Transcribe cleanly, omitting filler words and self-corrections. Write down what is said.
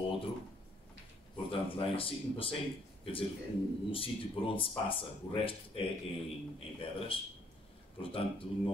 Outro, portanto, lá em um passeio, quer dizer, um sítio por onde se passa, o resto é em pedras, portanto, não.